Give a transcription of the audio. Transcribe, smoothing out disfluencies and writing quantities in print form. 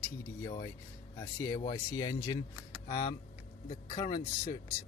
TDI CAYC engine. The current soot